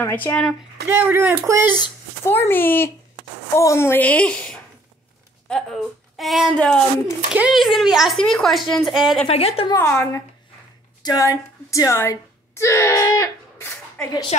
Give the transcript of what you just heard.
On my channel. Today we're doing a quiz for me only. Uh-oh. And Kennedy's going to be asking me questions, and if I get them wrong, dun, dun, dun, I get shot.